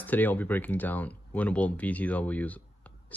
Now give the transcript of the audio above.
Today I'll be breaking down Winnabow VTW's